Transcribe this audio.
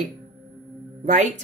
Right?